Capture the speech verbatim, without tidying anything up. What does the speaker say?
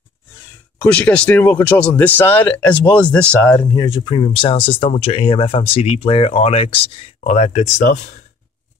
Of course, you got steering wheel controls on this side as well as this side. And here's your premium sound system with your A M F M C D player, Onyx, all that good stuff.